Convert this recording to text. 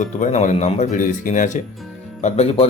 করতে পারেন। আমাদের নাম্বার ভিডিও স্ক্রিনে আছে। বাদ বাকি।